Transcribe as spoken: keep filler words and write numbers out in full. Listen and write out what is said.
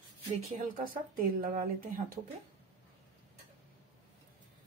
देखिए हल्का सा तेल लगा लेते हैं हाथों पे।